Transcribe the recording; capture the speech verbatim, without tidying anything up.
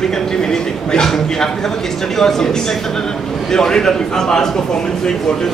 We can claim anything, right? You have to have a case study or something Yes. like that that they already done before. Our past performance, like what is